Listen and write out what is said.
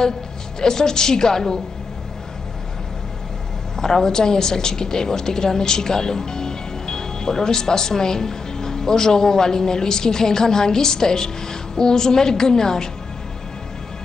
Այսօր չի գալու։ Առավոտյան ես էլ չգիտեի, որ Տիգրանը չի գալու։ Բոլորը սպասում էին, որ ժողով ա լինելու, իսկ ինքը այնքան հանգիստ էր ու ուզում էր գնար։